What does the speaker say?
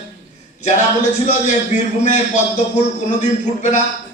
যারা বলেছিল যে বীরভূমে পদ্ম ফুল কোনোদিন ফুটবে না।